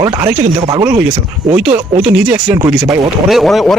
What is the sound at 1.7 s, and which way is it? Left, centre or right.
Speech, centre.